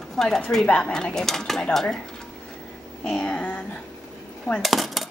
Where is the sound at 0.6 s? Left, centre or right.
Centre.